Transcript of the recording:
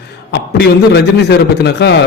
அப்படி வந்து ரஜினி சாரை பற்றினாக்கா.